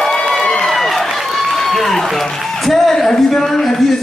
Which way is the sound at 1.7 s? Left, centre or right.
Centre.